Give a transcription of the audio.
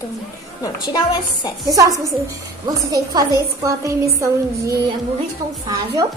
Não, tirar o excesso. Pessoal, você tem que fazer isso com a permissão de algum responsável.